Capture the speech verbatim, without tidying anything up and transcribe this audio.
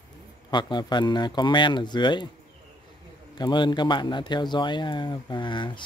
hoặc là phần comment ở dưới. Cảm ơn các bạn đã theo dõi và.